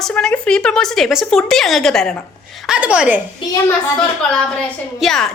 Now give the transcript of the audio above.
വേണമെങ്കിൽ free promotion ചെയ്യും, പക്ഷെ ഫുഡ് ഞങ്ങൾക്ക് തരണം. അതുപോലെ DM us for collaboration. Yeah.